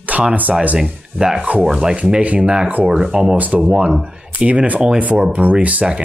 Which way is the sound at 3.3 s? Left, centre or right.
Right.